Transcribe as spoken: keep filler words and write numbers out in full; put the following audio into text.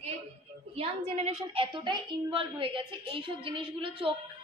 Young generation এতটাই involve হয়ে গেছে এইসব জিনিসগুলো চোখ।